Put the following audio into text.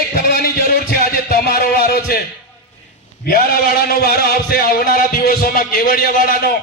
થવાની જરૂર છે. આજે તમારો વારો છે, વ્યારાવાળાનો વારો આવશે આવનારા દિવસોમાં, કેવડિયાવાળાનો.